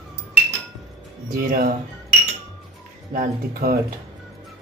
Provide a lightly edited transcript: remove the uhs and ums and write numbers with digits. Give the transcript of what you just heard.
जिरं, लाल तिखट.